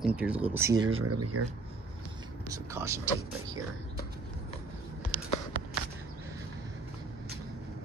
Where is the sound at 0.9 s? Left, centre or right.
Right.